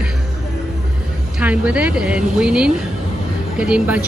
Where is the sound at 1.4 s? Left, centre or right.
Centre.